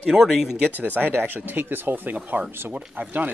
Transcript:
In order to even get to this, I had to actually take this whole thing apart. So what I've done